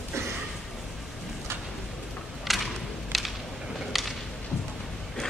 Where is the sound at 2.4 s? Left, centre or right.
Centre.